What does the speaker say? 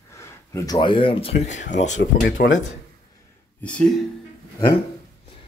Le dryer, le truc. Alors, c'est le premier toilette. Ici. Hein?